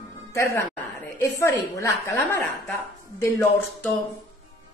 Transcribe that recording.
Terramare e faremo la calamarata dell'orto.